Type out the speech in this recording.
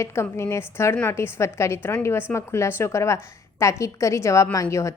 કંપનીને સ્થળ નોટિસ ફટકારી 3 દિવસમાં ખુલાસો કરવા તાકીદ કરી જવાબ માંગ્યો હતો.